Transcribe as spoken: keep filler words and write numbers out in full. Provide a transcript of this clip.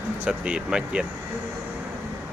สตรีทมาร์เก็ต